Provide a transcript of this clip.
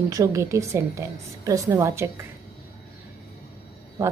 Interrogative sentence, प्रश्नवाचक।